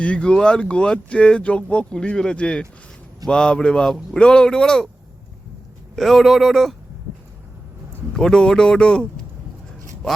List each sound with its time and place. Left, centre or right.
0.2 s speech: centre
6.0 s speech: centre
8.1 s speech: centre